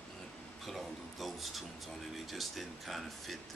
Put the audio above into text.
Put all of those tunes on it. They just didn't kind of fit.